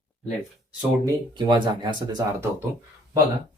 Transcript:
Left, सोडणे किंवा जाणे असा त्याचा अर्थ होतो. बघा.